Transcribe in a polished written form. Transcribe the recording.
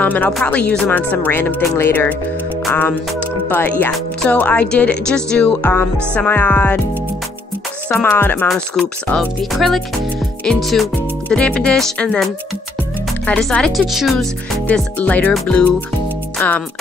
And I'll probably use them on some random thing later. But yeah, so I did just do some odd amount of scoops of the acrylic into the Dappen dish, and then I decided to choose this lighter blue.